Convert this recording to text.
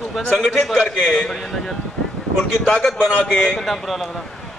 संगठित करके उनकी ताकत बना के।